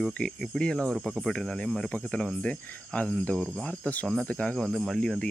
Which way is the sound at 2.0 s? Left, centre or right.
Centre.